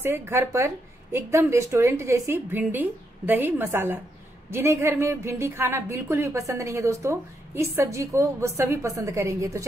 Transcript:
से घर पर एकदम रेस्टोरेंट जैसी भिंडी दही मसाला। जिन्हें घर में भिंडी खाना बिल्कुल भी पसंद नहीं है दोस्तों, इस सब्जी को वो सभी पसंद करेंगे। तो।